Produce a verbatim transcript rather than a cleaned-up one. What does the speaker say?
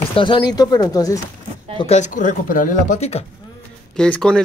Está sanito, pero entonces toca es recuperarle la patica, que es con el